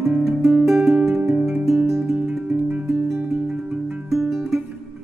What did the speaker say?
(no speech)